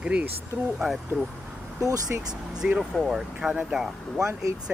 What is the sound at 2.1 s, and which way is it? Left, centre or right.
Speech, right.